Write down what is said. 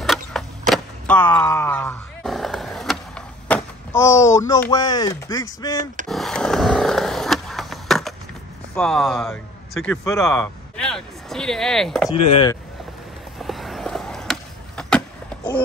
Ah. Oh, no way. Big spin. Fuck. Took your foot off. No, it's T to A. T to A.